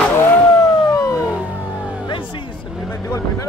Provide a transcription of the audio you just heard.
Messi, el primero.